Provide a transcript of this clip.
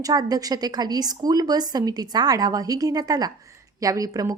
अध्यक्षतेखाली school bus समितीचा आढावाही घेण्यात आला. यावेळी प्रमुख.